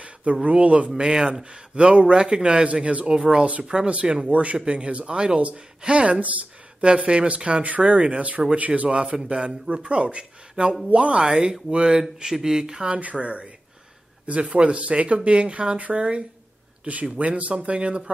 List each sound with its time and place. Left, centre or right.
0.0 s speech: right
1.0 s speech: centre
3.2 s speech: right
3.4 s speech: right
8.8 s speech: right
12.2 s speech: centre
12.9 s speech: right